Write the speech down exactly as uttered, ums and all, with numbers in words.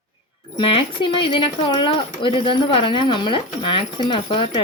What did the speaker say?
Maximum ഇതിനൊക്കെ ഉള്ള ഒരിതെന്ന് പറഞ്ഞാൽ നമ്മൾ മാക്സിമം എഫേർട്ട്.